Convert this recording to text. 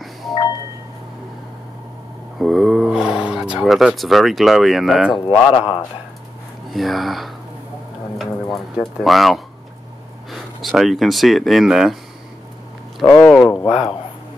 Ooh, that's well, that's very glowy in there. That's a lot of hot. Yeah. I don't even really want to get this. Wow. So you can see it in there. Oh, wow.